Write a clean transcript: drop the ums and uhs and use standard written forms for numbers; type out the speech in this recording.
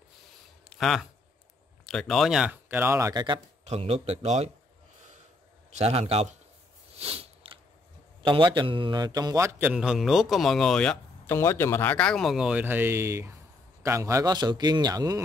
ha. Tuyệt đối nha, cái đó là cái cách thuần nước tuyệt đối sẽ thành công. Trong quá trình thuần nước của mọi người á, trong quá trình mà thả cá của mọi người thì cần phải có sự kiên nhẫn.